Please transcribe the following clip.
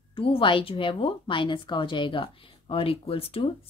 2y जो है वो माइनस का हो जाएगा और इक्वल्स टू।